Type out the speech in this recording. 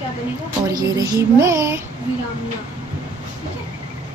और ये रही मैं।